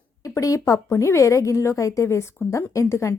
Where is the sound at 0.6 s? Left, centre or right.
Left.